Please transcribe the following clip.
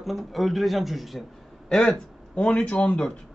Öldüreceğim çocuk seni. Evet. 13-14.